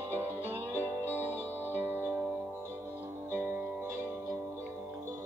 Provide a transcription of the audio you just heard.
(no speech)